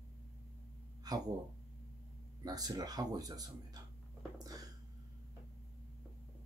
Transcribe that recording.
하고 낚시를 하고 있었습니다.